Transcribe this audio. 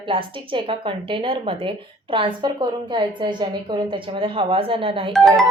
प्लास्टिकच्या एका कंटेनरमध्ये ट्रान्सफर करून घ्यायचं आहे, जेणेकरून त्याच्यामध्ये हवा जाणार नाही.